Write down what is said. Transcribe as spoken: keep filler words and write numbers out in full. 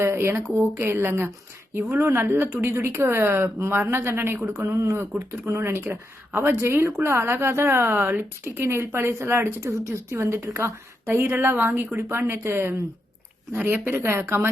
எனக்கு ஓகே இல்லைங்க. இவ்வளோ நல்ல துடி துடிக்க மரண தண்டனை கொடுக்கணும்னு கொடுத்துருக்கணும்னு நினைக்கிறேன். அவள் ஜெயிலுக்குள்ள அழகாக தான் lipstick, nail polish எல்லாம் அடிச்சுட்டு சுற்றி சுற்றி வந்துட்டு இருக்கா. தயிரெல்லாம் வாங்கி குடிப்பான்னு நேற்று நிறைய பேர் கமெண்ட்.